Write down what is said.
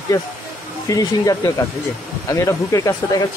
Finishing জাতীয় কাজ। এই যে আমি এটা বুকের কাজটা দেখাচ্ছি।